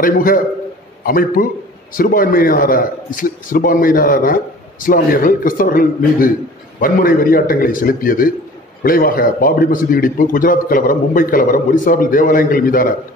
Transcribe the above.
மறைமுக அமைப்பு சிறுபான்மையினரான இஸ்லாமியர்கள், கிறிஸ்தவர்கள் மீது வன்முறை வெறியாட்டங்களை செலுத்தியது. விளைவாக பாபரி மசூதி இடிப்பு, குஜராத் கலவரம், மும்பை கலவரம், ஒரிசாவில் தேவாலயங்கள் மீதான